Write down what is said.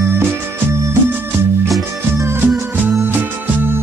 (no speech)